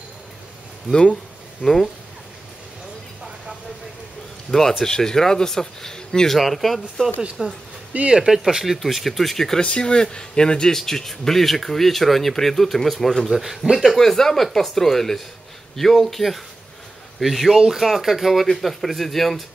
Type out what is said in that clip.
Ну, ну. 26 градусов. Не жарко достаточно. И опять пошли тучки. Тучки красивые. Я надеюсь, чуть ближе к вечеру они придут, и мы сможем... Мы такой замок построили. Елки. Елка, как говорит наш президент.